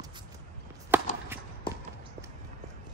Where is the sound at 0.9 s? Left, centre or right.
Centre.